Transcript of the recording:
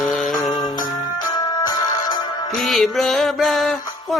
พี่เบลอเบลอก็